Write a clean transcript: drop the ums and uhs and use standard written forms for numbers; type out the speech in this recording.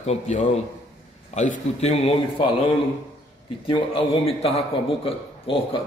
Campeão. Aí escutei um homem falando que tinha, o homem estava com a boca porca.